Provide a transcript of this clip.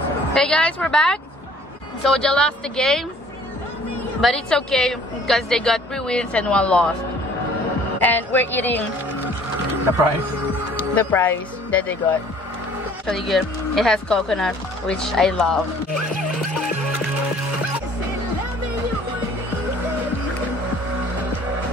Hey guys, we're back. So they lost the game, but it's okay because they got 3 wins and 1 loss. And we're eating the prize. The prize that they got. Really good. It has coconut, which I love.